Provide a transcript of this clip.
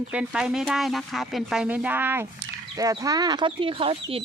เป็นไปไม่ได้นะคะ เป็นไปไม่ได้ แต่ถ้าเขาที่เขาติด